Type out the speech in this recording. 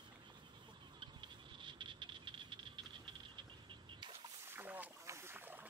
ងាប់អាទៀត។